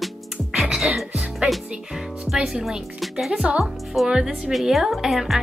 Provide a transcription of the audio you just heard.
Spicy, spicy links. That is all for this video, and I